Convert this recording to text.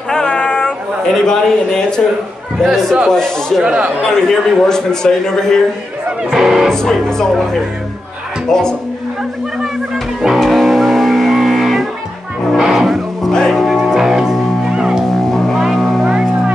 Hello. Anybody an answer? That is the question. Shut up. You hear me worshiping Satan over here? Sweet, that's all I want to hear. Awesome. Hey.